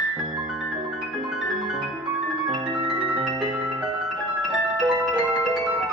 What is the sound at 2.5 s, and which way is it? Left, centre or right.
Music, centre.